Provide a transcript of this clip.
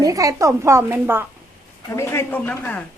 มีไข่ต้มพร้อมแม่นบ่ มีไข่ต้มนำค่ะ